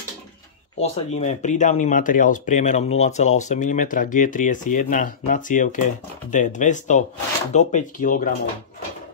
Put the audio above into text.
Osadíme prídavný materiál s priemerom 0,8 mm G3S1 na cievke D200 do 5 kg.